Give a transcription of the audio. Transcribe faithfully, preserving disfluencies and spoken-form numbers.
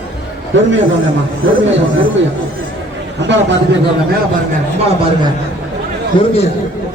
பொறுமையா போங்கம்மா, பொறுமையா போங்க. பொறுமையா. அம்பாவை பார்த்துட்டே போங்க. மேல பாருங்க, அம்பாவை பாருங்க. பொறுமையா.